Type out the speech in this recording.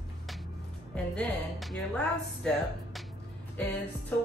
And then your last step is to